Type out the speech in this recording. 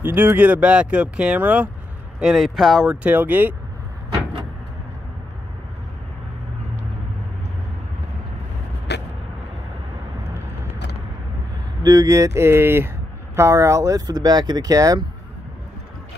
You do get a backup camera and a powered tailgate. Do get a power outlet for the back of the cab.